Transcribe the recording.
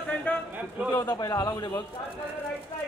कुठे होता पहिला? आला कुठे बघ.